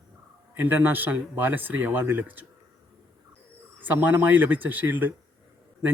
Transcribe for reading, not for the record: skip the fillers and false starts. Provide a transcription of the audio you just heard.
International ബാലശ്രീ award ലഭിച്ചു. സമ്മാനമായി ലഭിച്ച ഷീൽഡ്.